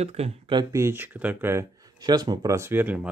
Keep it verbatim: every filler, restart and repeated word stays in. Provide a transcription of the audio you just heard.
Копеечка такая. Сейчас мы просверлим.